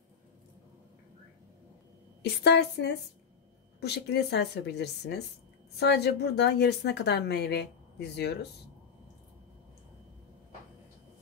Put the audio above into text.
İsterseniz bu şekilde servis yapabilirsiniz. Sadece burada yarısına kadar meyve diziyoruz.